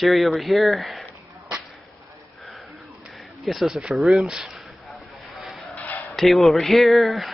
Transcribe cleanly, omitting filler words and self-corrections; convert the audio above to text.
Area over here. Guess those are for rooms. Table over here.